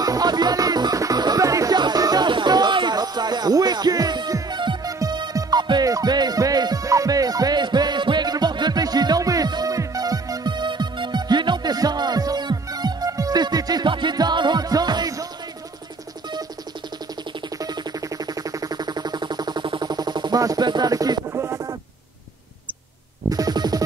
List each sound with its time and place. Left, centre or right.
0.0 s music: right
1.8 s music: right
2.2 s music: right
3.0 s music: right
4.8 s music: right
10.5 s music: right
13.8 s music: right
17.6 s music: right
20.9 s a sound: right
21.3 s music: right
23.3 s music: right